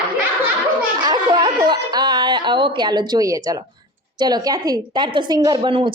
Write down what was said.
આખું આખું આ. ઓકે, હાલો જોઈએ. ચલો ચલો, ક્યાંથી? તાર તો સિંગર બનવું.